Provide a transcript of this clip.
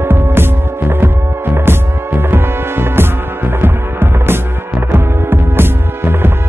(no speech)